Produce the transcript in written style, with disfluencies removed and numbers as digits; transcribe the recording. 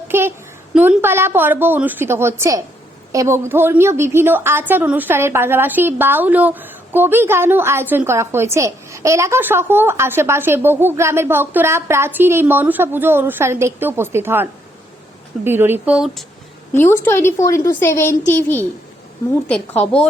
নুনপালা পর্ব অনুষ্ঠিত হচ্ছে এবং ধর্মীয় বিভিন্ন আচার অনুষ্ঠানের পাশাপাশি বাউল ও কবি গানও আয়োজন করা হয়েছে। এলাকা সহ আশেপাশে বহু গ্রামের ভক্তরা প্রাচীন এই মনসা পুজো অনুষ্ঠানে দেখতে উপস্থিত হন। Bureau report, news 24x7 TV, মুহূর্তের খবর।